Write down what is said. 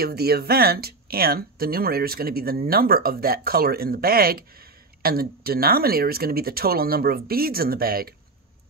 Of the event, and the numerator is going to be the number of that color in the bag, and the denominator is going to be the total number of beads in the bag.